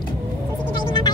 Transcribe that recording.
So, city driving lang tayo.